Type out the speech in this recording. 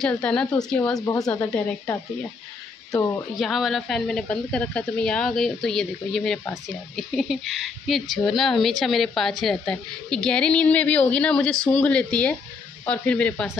चलता है ना तो उसकी आवाज़ बहुत ज़्यादा डायरेक्ट आती है। तो यहाँ वाला फ़ैन मैंने बंद कर रखा, तो मैं यहाँ आ गई। तो ये देखो ये मेरे पास ही आ गई। ये झोना हमेशा मेरे पास ही रहता है। ये गहरी नींद में भी होगी ना, मुझे सूंघ लेती है और फिर मेरे पास।